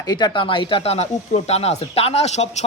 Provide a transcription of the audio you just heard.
এটা টানা, এটা টানা, উপরও টানা আছে, টানা সব।